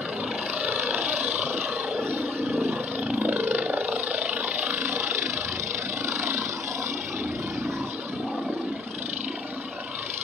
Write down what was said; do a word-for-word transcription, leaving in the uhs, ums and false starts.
(no speech)